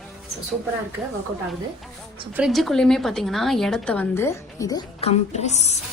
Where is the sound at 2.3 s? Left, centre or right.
Centre.